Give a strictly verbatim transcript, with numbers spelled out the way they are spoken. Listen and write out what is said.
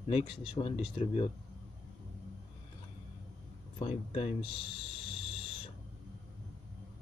Next, this one, distribute. five times.